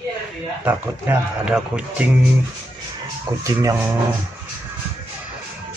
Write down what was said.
Takutnya ada kucing yang.